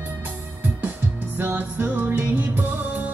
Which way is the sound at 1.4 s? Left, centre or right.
Right.